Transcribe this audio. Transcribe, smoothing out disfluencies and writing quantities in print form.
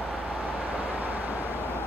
(no speech)